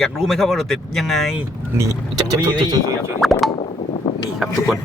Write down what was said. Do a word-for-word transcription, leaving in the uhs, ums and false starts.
อยากรู้ไหมครับว่าเราติดยังไง นี่จะจะจะจะจะนี่ครับทุกคน